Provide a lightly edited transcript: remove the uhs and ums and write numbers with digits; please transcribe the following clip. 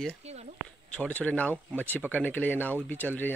ये छोटे छोटे नाव मच्छी पकड़ने के लिए ये नाव भी चल रही है।